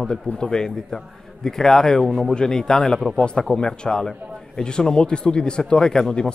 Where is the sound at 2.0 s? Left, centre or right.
Centre.